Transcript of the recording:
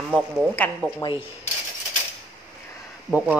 Một muỗng canh bột mì. Bột.